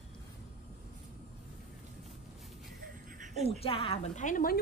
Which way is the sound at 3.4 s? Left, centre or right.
Left.